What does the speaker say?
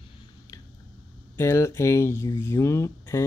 LAUUNGLAUNG.